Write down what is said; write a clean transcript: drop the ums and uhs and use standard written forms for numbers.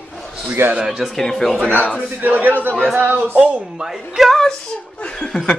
We got Just Kidding Films in the house. Yes. Oh my gosh!